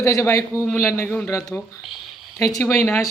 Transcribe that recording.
त्याच्या बायको मुलांना घेऊन राहतो. त्याची बहीण.